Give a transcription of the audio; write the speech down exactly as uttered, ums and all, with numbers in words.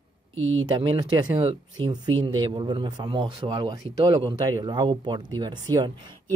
Y también lo estoy haciendo sin fin de volverme famoso o algo así. Todo lo contrario, lo hago por diversión. Y